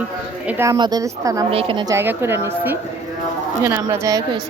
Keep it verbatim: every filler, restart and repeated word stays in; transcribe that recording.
এটা আমাদের স্থান, আমরা এখানে জায়গা করে নিছি, এখানে আমরা জায়গা করে।